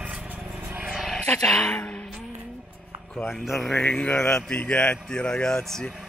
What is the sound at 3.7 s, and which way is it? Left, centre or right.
Speech, left.